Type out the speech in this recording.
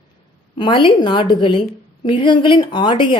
மலை நாடுகளில் மிருகங்களின் ஆடையை.